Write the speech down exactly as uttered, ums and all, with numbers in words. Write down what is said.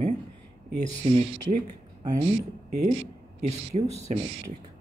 A symmetric and A skew symmetric.